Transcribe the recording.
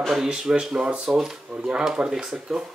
पर east west north south, और यहाँ पर देख सकते हो।